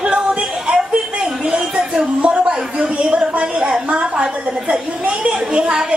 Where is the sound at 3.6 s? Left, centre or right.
Centre.